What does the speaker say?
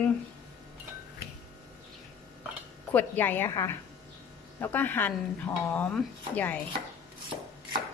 ขวดใหญ่อะค่ะ แล้วก็หั่นหอมใหญ่